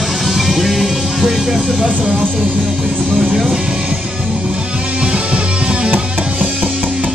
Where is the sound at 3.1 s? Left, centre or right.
Right.